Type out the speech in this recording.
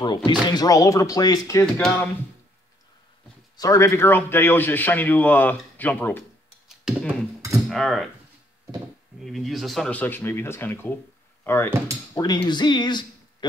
Rope. These things are all over the place. Kids got them. Sorry, baby girl. Daddy owes you a shiny new jump rope. All right. You even use the center section, maybe. That's kind of cool. All right. We're going to use these.